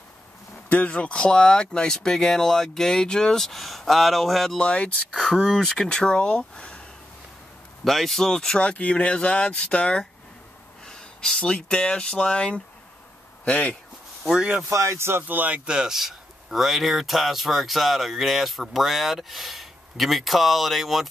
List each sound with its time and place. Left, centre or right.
0.7 s speech: left; by 4.6 s centre
4.6 s speech: centre
5.1 s speech: centre
7.8 s speech: centre
10.9 s a sound: centre
11.5 s speech: centre
14.4 s speech: centre
14.7 s speech: right
15.2 s speech: right
15.6 s speech: centre